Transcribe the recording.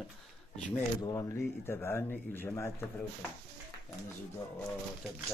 jmiɛ iḍuran lli itabɛan i ljamaɛa Tafrawt. Yaɛni zud Tadda.